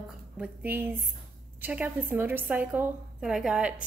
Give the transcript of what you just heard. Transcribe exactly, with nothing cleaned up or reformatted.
With these, check out this motorcycle that I got.